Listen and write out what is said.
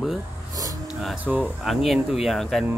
So angin tu yang akan